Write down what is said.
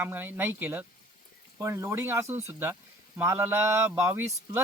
काम नाही केलं, पण लोडिंग असून सुद्धा मालाला 22+